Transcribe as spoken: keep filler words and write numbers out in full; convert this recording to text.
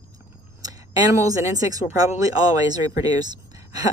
Animals and insects will probably always reproduce.